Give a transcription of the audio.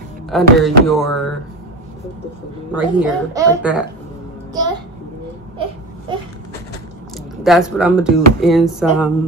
Under your, right here, like that. That's what I'm gonna do in some.